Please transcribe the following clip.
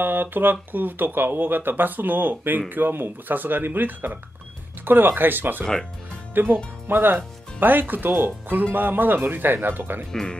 トラックとか大型バスの免許はもうさすがに無理だから、これは返しますよ。でもまだバイクと車はまだ乗りたいなとかね。